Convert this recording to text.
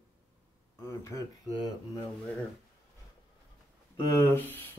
I patched that and down there. This.